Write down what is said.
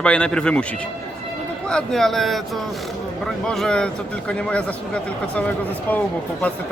Trzeba je najpierw wymusić. No dokładnie, ale to broń Boże, to tylko nie moja zasługa, tylko całego zespołu, bo chłopacy